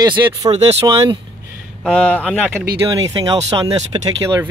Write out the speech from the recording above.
Is it for this one. I'm not going to be doing anything else on this particular